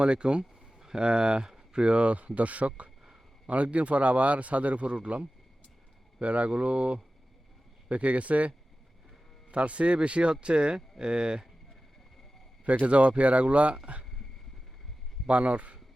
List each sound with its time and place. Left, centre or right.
0.0 s speech: right
1.8 s speech: right
12.9 s speech: right
15.3 s speech: right